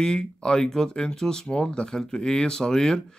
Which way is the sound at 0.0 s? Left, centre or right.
Left.